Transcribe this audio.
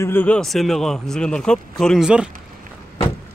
Үй бүлөгө, семьяга издегендер көп, көрүңүздөр.